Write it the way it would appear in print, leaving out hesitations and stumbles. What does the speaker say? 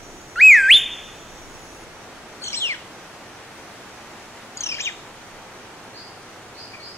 (no speech)